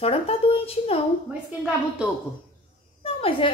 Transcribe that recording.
A senhora não tá doente, não. Mas quem gabutoco? Não, mas